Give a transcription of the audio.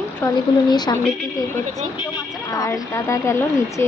ট্রলিগুলো নিয়ে সামনের দিকে এগোচ্ছি, আর দাদা গেল নিচে।